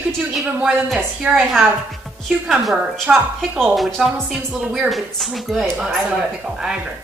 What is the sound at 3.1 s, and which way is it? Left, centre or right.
Speech, centre.